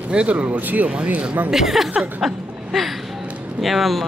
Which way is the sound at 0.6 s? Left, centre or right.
Right.